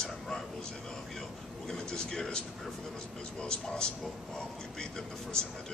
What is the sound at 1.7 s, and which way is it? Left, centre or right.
Speech, centre.